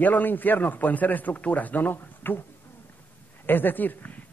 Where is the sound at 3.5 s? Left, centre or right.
Left.